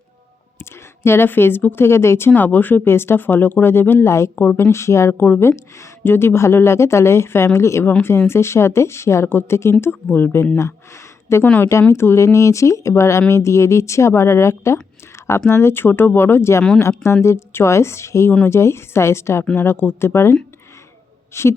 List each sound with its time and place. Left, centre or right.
0.6 s a sound: left
1.3 s speech: left
2.3 s speech: left
4.7 s speech: left
5.1 s speech: left
10.6 s speech: left
11.4 s speech: left
11.7 s speech: left